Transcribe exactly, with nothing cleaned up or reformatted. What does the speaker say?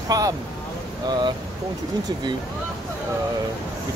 Problem uh, going to interview uh,.